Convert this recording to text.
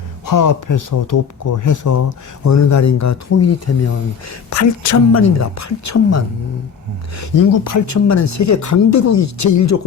화합해서 돕고 해서 어느 날인가 통일이 되면 8천만입니다. 8천만. 인구 8천만은 세계 강대국이 제1조.